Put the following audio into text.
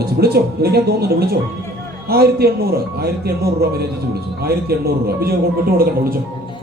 വിളിച്ചോ, വിളിക്കാൻ തോന്നുന്നുണ്ട്, വിളിച്ചോ. 1800, 1800 രൂപ മര്യാദ ചേച്ചി വിളിച്ചു. 1800 രൂപ. ബിജു വിട്ടു കൊടുക്കണ്ട, വിളിച്ചോ.